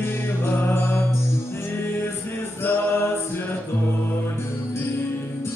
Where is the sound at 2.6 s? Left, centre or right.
Left.